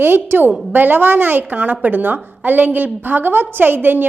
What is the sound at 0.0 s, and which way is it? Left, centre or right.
A woman's voice, right.